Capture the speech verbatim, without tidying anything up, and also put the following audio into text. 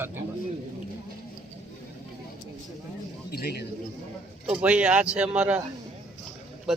તો ભાઈ, આ છે અમારા.